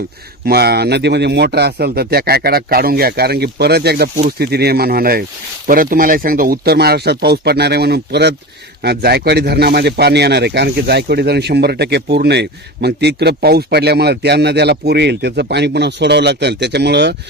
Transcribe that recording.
नदीमध्ये मोटर असेल तर त्या काय करा, काढून घ्या, कारण की परत एकदा पूरस्थिती निर्माण होणार आहे. परत तुम्हाला एक सांगतो, उत्तर महाराष्ट्रात पाऊस पडणार आहे म्हणून परत जायकवाडी धरणामध्ये पाणी येणार आहे, कारण की जायकवाडी धरण 100% पूर्ण आहे. मग तिकडं पाऊस पडल्यामुळे त्या नद्याला पूर येईल, त्याचं पाणी पुन्हा सोडावं लागतं. त्याच्यामुळं.